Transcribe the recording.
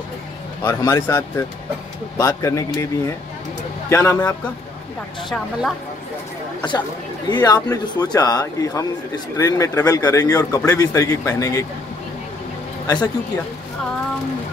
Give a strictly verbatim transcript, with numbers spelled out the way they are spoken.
और हमारे साथ बात करने के लिए भी हैं। क्या नाम है आपका? डॉक्टर श्यामला। अच्छा, ये आपने जो सोचा कि हम इस ट्रेन में ट्रेवल करेंगे और कपड़े भी इस तरीके के पहनेंगे, ऐसा क्यों किया? Um,